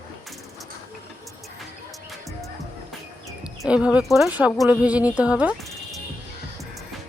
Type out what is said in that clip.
এইভাবে করে সবগুলো ভেজে নিতে হবে।